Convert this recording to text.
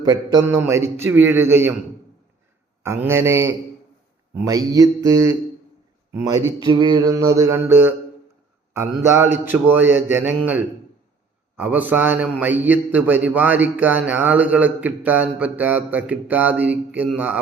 പെട്ടെന്ന് മരിച്ചു വീഴുകയും അങ്ങനെ മയ്യിത്ത് മരിച്ചു വീഴുന്നത് കണ്ട് അന്താളിച്ചു പോയ ജനങ്ങൾ അവസാനം മയ്യിത്ത് പരിപാലിക്കാൻ ആളുകളെ കിട്ടാതിരിക്കുന്ന.